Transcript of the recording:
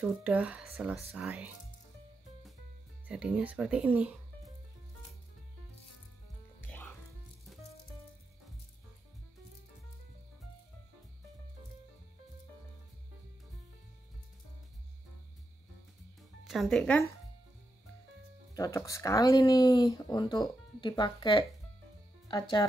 Sudah selesai. Jadinya seperti ini. Cantik kan? Cocok sekali nih untuk dipakai acara.